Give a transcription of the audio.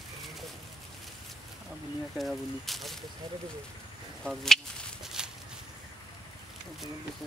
আবুনি একাই আবুনি। ছাড়বো না।